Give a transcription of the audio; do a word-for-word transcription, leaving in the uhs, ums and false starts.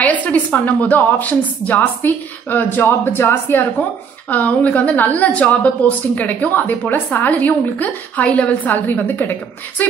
Higher studies பண்ணும்போது options ஜாஸ்தி, job ஜாஸ்தியா இருக்கும். உங்களுக்கு வந்து நல்ல ஜாப் போஸ்டிங் கிடைக்கும். அதே போல சேலரியும் உங்களுக்கு high level salary வந்து கிடைக்கும். ஸோ.